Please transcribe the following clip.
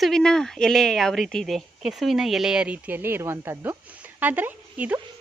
ಕೆಸುವಿನ ಎಲೆ ಯಾವ ರೀತಿ ಇದೆ, ಕೆಸುವಿನ ಎಲೆಯ ರೀತಿಯಲ್ಲಿ ಇರುವಂಥದ್ದು. ಆದರೆ ಇದು.